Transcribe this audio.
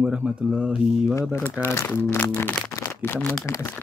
Warahmatullahi wabarakatuh. Kita makan es.